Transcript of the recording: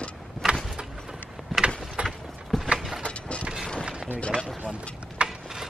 There we go, that was one.